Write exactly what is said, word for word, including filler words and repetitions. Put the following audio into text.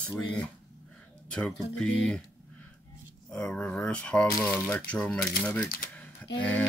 Togepi, a reverse holo electromagnetic, and.